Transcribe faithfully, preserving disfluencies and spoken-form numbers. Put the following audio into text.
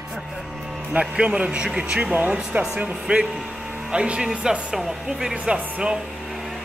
Na Câmara de Juquitiba, onde está sendo feita a higienização, a pulverização.